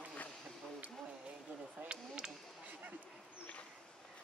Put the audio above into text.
មួយគេទៅស្រី។